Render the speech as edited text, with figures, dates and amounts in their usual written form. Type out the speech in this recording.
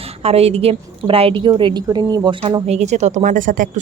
আর এইদিকে ব্রাইডকেও রেডি করে নিয়ে বসানো হয়ে গেছে। তো তোমাদের সাথে একটু।